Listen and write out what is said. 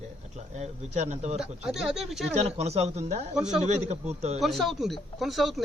అట్లా విచారణ ఎంతవరకు వచ్చింది? అదే విచారణ కొనసాగుతుందా? నివేదిక పూర్తి కొనసాగుతుంది.